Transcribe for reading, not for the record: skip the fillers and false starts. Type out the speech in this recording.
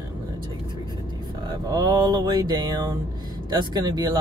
I'm going to take 355 all the way down. That's going to be a lot.